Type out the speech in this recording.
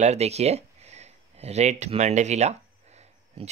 Colour देखिए, red मैंडेविला।